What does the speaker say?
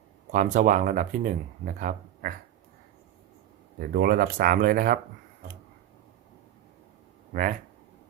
ความสว่างระดับที่ 1 นะครับอ่ะ เดี๋ยวดูระดับ 3 เลยนะครับ เห็นไหม